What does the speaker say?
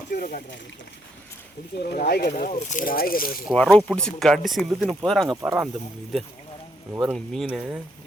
குறவு பிடிச்சி கடிச்சு இழுத்துன்னு போகிறாங்க பாரு அந்த இது. அங்கே பாருங்க மீன்.